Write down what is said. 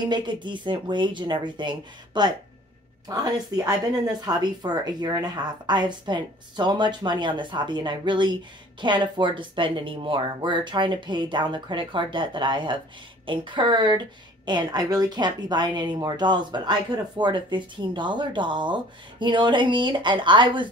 We make a decent wage and everything, but honestly, I've been in this hobby for a year and a half. I have spent so much money on this hobby and I really can't afford to spend any more. We're trying to pay down the credit card debt that I have incurred, and I really can't be buying any more dolls, but I could afford a $15 doll, you know what I mean? And I was